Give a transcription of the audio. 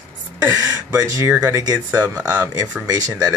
But you're going to get some information that